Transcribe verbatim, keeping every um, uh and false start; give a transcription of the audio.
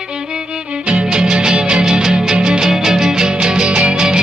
(no speech)